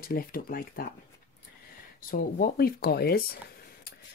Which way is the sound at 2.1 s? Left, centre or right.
Left.